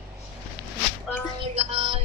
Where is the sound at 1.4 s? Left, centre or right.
Right.